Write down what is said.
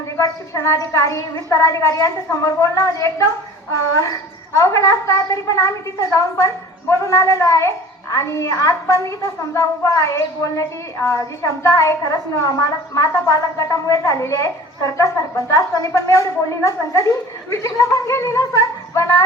म्हणजे गट शिक्षणाधिकारी, विस्ताराधिकारी यांच्या समोर बोलणं म्हणजे एकदम अवघड असतं, तरी पण आम्ही तिथं जाऊन पण बोलून आलेलो आहे. आणि आज पण इथं समजा उभं आहे, बोलण्याची जी क्षमता आहे खरंच माता पालक गटामुळे झालेली आहे. खरं तर सरपंच असताना पण मी एवढी बोलली नसन, कधी मिटिंगला पण गेली नसन, पण.